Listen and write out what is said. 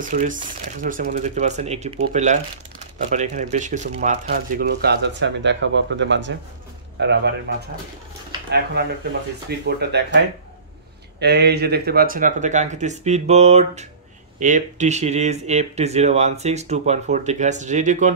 অ্যাক্সেসরিজের মধ্যে দেখতে পাচ্ছেন একটি প্রোপেলার, তারপরে এখানে বেশ কিছু মাথা যেগুলো কাজ আছে আমি দেখাবো আপনাদের মাঝে, রাবারের মাথা। এখন আমি আপনাদের মাঝে স্পিড বোর্ডটা দেখাই। এই যে দেখতে পাচ্ছেন আপনাদের কাঙ্ক্ষিত speed boat FT series FT016 2.4 GHz radio.